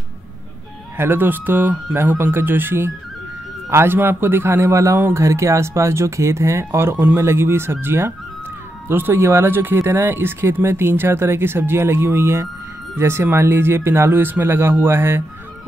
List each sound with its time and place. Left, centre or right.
0.9 s speech: right